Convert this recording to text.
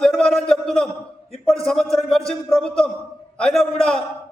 తెరవాలని చెప్తున్నాం. ఇప్పటి సంవత్సరం గడిచింది ప్రభుత్వం, అయినా కూడా.